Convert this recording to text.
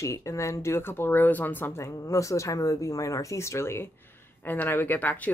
Sheet and then do a couple rows on something. Most of the time it would be my Northeasterly, and then I would get back to